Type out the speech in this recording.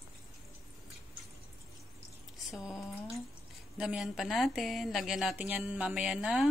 So, damihan pa natin. Lagyan natin yan mamaya ng